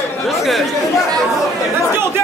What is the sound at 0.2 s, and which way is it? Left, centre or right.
Speech, centre.